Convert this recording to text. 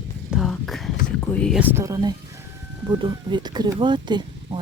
Так, з якої я сторони буду відкривати.